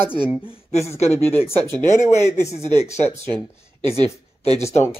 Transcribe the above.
Imagine this is going to be the exception. The only way this is the exception is if they just don't